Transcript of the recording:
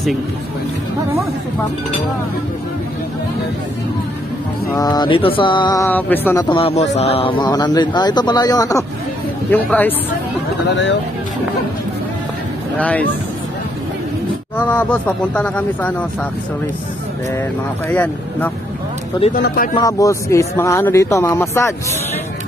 Sisig. Dito sa pwesto na ito mga boss, mga 100. Ito pala yung ano, yung price. Nice. Mga boss, papunta na kami sa ano, sa accessories. Then mga kaiyan, no? So dito na part mga boss is mga ano dito, mga massage.